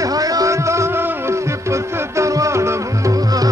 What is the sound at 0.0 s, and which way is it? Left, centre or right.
Music, right.